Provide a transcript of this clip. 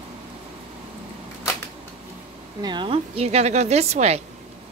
No, you gotta go this way.